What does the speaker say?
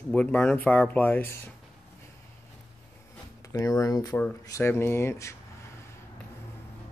Wood burning fireplace. Plenty of room for 70 inch.